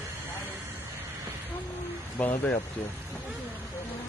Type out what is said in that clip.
Bana da yap diyor.